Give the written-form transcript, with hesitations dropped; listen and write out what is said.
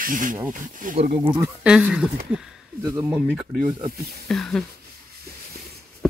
यूं करके घुटना जैसे मम्मी खड़ी हो जाती।